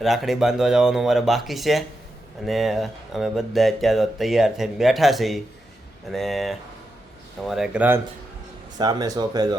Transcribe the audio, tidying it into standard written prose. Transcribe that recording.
રાખડી બાંધવા જવાનું અમારે બાકી છે અને અમે બધા અત્યારે તૈયાર થઈને બેઠા છીએ અને અમારે ગ્રંથ સામે સોફે જો.